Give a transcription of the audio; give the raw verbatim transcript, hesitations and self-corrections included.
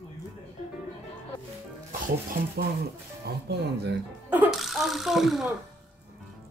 顔パンパン、アンパンマンじゃないか。アンパンマン。